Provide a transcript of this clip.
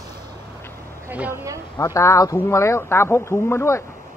ใครจะเลี้ยง เอาตาเอาถุงมาแล้ว ตาพกถุงมาด้วย